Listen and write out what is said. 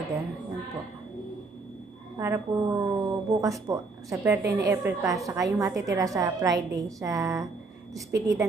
Yan po. Para po bukas po, sa birthday ni April pa, saka yung matitira sa Friday, sa despedida.